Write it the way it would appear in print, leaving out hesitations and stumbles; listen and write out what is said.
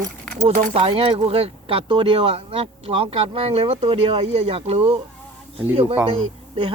กูสงสัยไงกูเคยกัดตัวเดียวอ่ะแม่งลองกัดแม่งเลยว่าตัวเดียวอ่ะเหี้ยอยากรู้ อันนี้ดูปอง ได้